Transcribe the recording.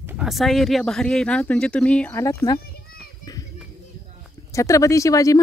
असा एरिया भारी आहे ना, म्हणजे तुम्ही आलात ना छत्रपती शिवाजी.